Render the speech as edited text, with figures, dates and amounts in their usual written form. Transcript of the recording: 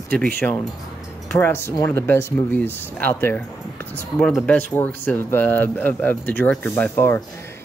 To be shown. Perhaps one of the best movies out there. It's one of the best works of the director by far.